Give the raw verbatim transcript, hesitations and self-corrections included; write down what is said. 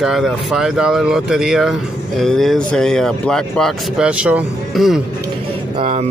Got a five dollar Loteria. It is a, uh, black box special. um,